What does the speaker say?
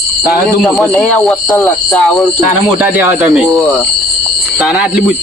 તારે તું તમને નહીં આ વત્તર લખતા આવડતું. તારા મોટા થયા હોય તમે. ઓવે. તારા આટલી બુદ્ધિ.